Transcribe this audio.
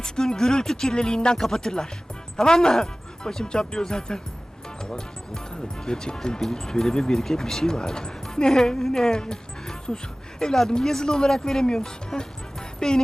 3 gün gürültü kirliliğinden kapatırlar. Tamam mı? Başım çatlıyor zaten. Ama komutanım gerçekten benim söylemem gereken bir şey vardı. Ne? Sus. Evladım yazılı olarak veremiyor musun? Ha? Beynim.